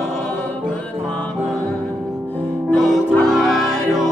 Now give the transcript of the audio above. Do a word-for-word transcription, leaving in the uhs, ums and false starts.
The common, no title.